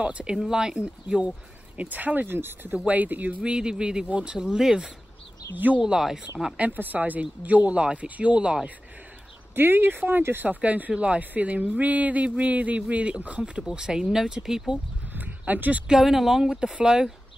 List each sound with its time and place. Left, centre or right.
0.0 s speech: centre; by 2.8 s right
2.8 s speech: right
3.5 s speech: centre
6.5 s speech: right
9.6 s speech: right; by 14.6 s centre
15.1 s a sound: right
15.9 s speech: centre